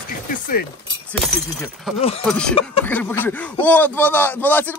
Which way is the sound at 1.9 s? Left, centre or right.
Centre.